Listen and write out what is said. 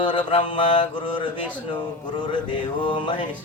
गुरुर्ब्रह्मा गुरुर्विष्णू गुरुर्देवो महेश्वर.